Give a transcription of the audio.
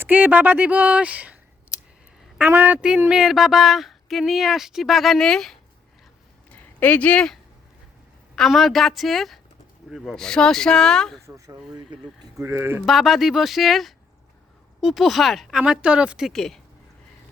আজকে বাবা দিবস, আমার তিন মেয়ের বাবাকে নিয়ে আসছি বাগানে। এই যে আমার গাছের শশা, বাবা দিবসের উপহার আমার তরফ থেকে।